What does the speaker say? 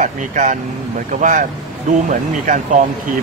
มีการเหมือนกับว่าดูเหมือนมีการฟอร์มทีม